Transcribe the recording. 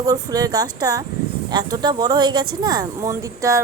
ফুলের গাছটা এতটা বড় হয়ে গেছে না, মন্দিরটার।